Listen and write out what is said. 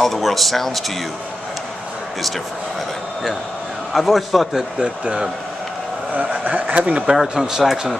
How the world sounds to you is different, I think. Yeah. I've always thought that having a baritone sax and a